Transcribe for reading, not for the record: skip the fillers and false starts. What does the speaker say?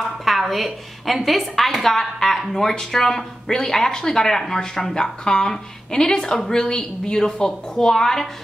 Palette, and this I got at Nordstrom. Really, I actually got it at nordstrom.com, and it is a really beautiful quad.